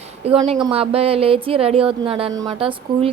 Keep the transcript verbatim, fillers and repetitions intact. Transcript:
ఇదిగోండి, ఇంకా మా అబ్బాయి లేచి రెడీ అవుతున్నాడు అనమాట స్కూల్.